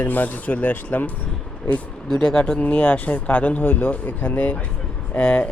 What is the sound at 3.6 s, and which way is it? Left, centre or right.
Speech, left.